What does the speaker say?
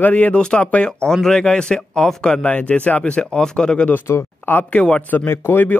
अगर ये दोस्तों आपका ये ऑन रहेगा, इसे ऑफ करना है। जैसे आप इसे ऑफ करोगे दोस्तों, आपके व्हाट्सएप में कोई भी